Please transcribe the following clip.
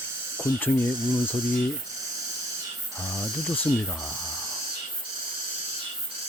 곤충의 우는 소리 아주 좋습니다.